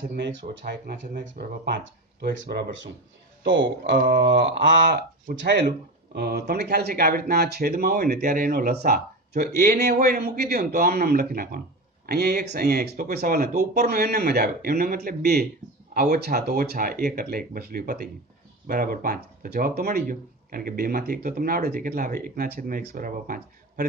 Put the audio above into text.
છેદમાં એક્સ ઓછા એકના છેદમાં એક્સ બરાબર 5, તો એક્સ બરાબર શું? તો આ પૂછાયેલું. તમને ખ્યાલ છે કે આવી રીતના આ છેદમાં હોય ને ત્યારે એનો લસા જો એને હોય ને મૂકી દો ને તો આમ નામ લખી નાખવાનું, અહીંયા એક્સ અહીંયા એક્સ, તો કોઈ સવાલ નથી. તો ઉપરનું એમને જ આવે, એમને એટલે બે, આ ઓછા તો ઓછા, એક એટલે એક, બસ લ્યો પતી ગયું, બરાબર 5. તો જવાબ તો મળી ગયો, કારણ કે બેમાંથી એક તો તમને આવડે છે, કેટલા આવે? એકના છેદમાં એક્સ બરાબર 5. ફરી.